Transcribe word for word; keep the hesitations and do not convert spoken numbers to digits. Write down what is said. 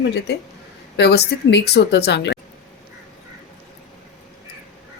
म्हणजे ते व्यवस्थित मिक्स होतं चांगलं.